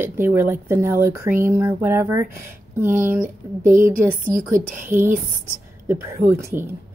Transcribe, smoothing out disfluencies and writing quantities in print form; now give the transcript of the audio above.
They were like vanilla cream or whatever, and they just, you could taste the protein.